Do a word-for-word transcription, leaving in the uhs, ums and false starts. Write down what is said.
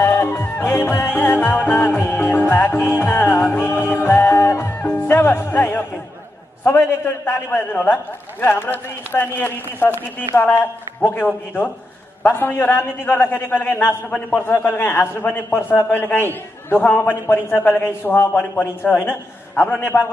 ए माया लाउन मिल्ला कि नमिल्ला। स्याबास दाइ, ओके। सबैले एकचोटि ताली बजाइदिनु होला। यो हाम्रो चाहिँ स्थानीय रीति संस्कृति कला बोकेको गीत हो। वास्तवमा यो राजनीति गर्दाखेरि कहिलेकाहीँ नाच्नु पनि पर्छ, कहिलेकाहीँ हाँस्नु पनि पर्छ, कहिलेकाहीँ दुःखमा पनि परिन्छ, कहिलेकाहीँ सुखमा पनि परिन्छ, होइन? हाम्रो नेपालको।